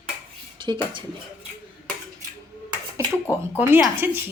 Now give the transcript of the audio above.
ঠিক আছে, একটু কম কমই আছে।